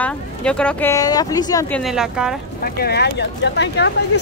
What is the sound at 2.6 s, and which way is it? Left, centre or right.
Speech, left.